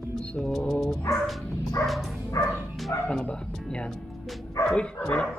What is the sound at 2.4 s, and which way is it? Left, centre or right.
Bow-wow, left.